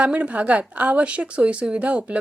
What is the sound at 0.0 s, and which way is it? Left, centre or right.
Speech, right.